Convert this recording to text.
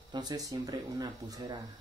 Entonces siempre una pulsera.